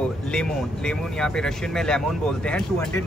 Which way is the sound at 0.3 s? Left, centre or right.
Centre.